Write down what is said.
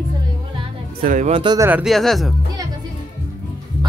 Se lo llevó la Ana. Se lo llevó entonces de las ardillas eso. Sí, la cosita.